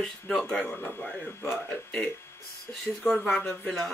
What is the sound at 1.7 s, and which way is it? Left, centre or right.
Speech, left.